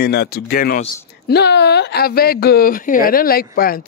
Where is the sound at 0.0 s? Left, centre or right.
Left.